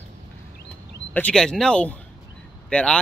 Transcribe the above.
Let you guys know that I